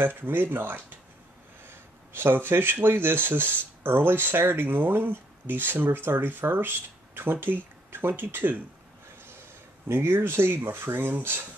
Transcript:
After midnight. So officially, this is early Saturday morning, December 31st, 2022. New Year's Eve, my friends.